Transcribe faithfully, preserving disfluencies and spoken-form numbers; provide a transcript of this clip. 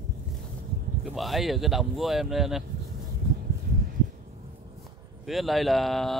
Cái bãi và cái đồng của em đây anh em. Phía đây là.